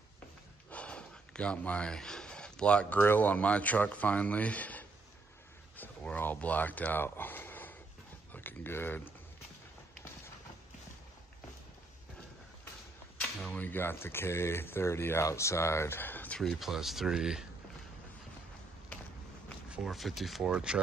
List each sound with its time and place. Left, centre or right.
0.7 s speech: centre
5.8 s a sound: left
8.3 s speech: left
13.5 s speech: left
16.3 s speech: centre
19.9 s speech: centre
20.5 s speech: centre